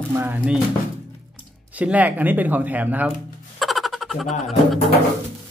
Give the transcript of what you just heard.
มานี่ ชิ้นแรกอันนี้เป็นของแถมนะครับ จะบ้าเหรอ